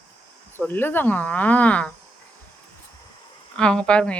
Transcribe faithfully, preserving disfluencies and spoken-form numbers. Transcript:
சொல்லுதாங்க. அவங்க பாருங்க.